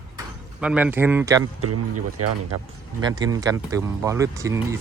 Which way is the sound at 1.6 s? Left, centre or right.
Right.